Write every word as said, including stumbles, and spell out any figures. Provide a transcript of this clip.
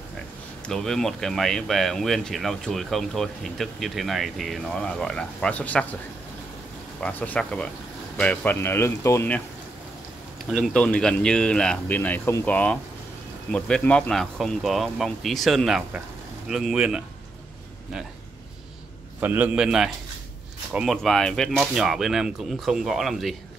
Đấy. Đối với một cái máy về nguyên chỉ lau chùi không thôi, hình thức như thế này thì nó là gọi là quá xuất sắc rồi, quá xuất sắc các bạn. Về phần lưng tôn nhé, lưng tôn thì gần như là bên này không có một vết móp nào, không có bong tí sơn nào cả, lưng nguyên ạ. Đấy. Phần lưng bên này có một vài vết móp nhỏ, bên em cũng không gõ làm gì.